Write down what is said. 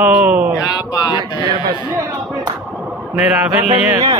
क्या बात है। नहीं राफेल नहीं है।